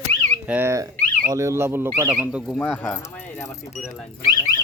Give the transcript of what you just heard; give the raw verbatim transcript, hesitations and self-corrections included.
হ্যাঁ, অলিউল্লাহ বললো কয়টা পর্যন্ত ঘুমায়। হ্যাঁ।